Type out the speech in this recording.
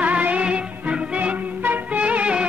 हंसते हंसते।